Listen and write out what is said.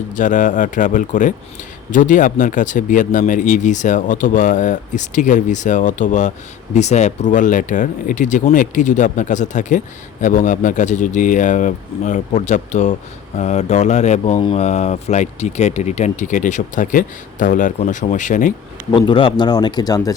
যারা ট্রাভেল করে, যদি আপনার কাছে ভিয়েতনামের ই ভিসা অথবা স্টিকার ভিসা অথবা visa approval letter, এটি যে কোনো একটি যদি আপনার কাছে থাকে এবং আপনার কাছে যদি পর্যাপ্ত ডলার এবং flight ticket, return ticket এসব থাকে, তাহলে আর কোনো সমস্যা নেই। বন্ধুরা, আপনারা অনেকে জানতে